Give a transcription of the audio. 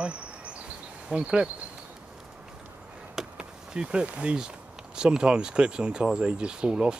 One clip, two clip. These sometimes clips on cars, they just fall off.